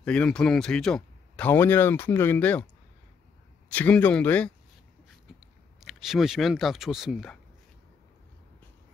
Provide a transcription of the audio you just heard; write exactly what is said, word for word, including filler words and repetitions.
여기는 분홍색이죠. 다원이라는 품종인데요. 지금 정도에 심으시면 딱 좋습니다.